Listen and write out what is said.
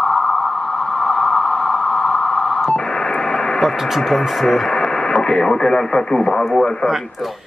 Back to 2.4. Okay, Hotel Alpha 2, Bravo Alpha Victor.